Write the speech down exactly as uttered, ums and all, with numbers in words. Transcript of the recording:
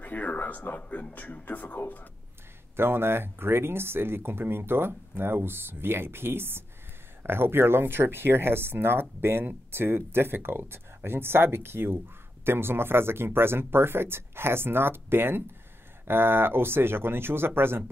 Here has not been too difficult. Então, né, greetings, ele cumprimentou, né, os V I Ps. I hope your long trip here has not been too difficult. A gente sabe que o, temos uma frase aqui em present perfect, has not been, uh, ou seja, quando a gente usa present